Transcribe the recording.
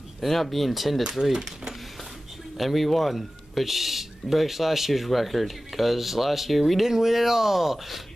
It ended up being 10-3. And we won, which breaks last year's record, because last year we didn't win at all.